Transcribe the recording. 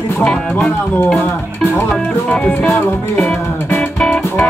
Gitarer var det nå, og de bråker så jævla mye. Og